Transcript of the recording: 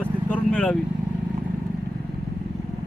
व्यवस्थित करून मिळावी.